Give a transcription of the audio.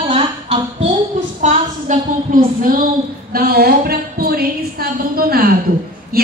Lá a poucos passos da conclusão da obra, porém está abandonado. E